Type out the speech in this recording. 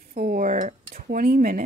For 20 minutes.